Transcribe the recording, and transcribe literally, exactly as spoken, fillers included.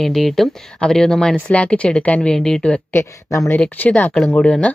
വേണ്ടിയിട്ടും അവരെ ഒന്ന് മനസ്സിലാക്കിച്ചെടുക്കാൻ വേണ്ടിയിട്ടുമൊക്കെ നമ്മൾ രക്ഷിതാക്കളും കൂടി ഒന്ന്.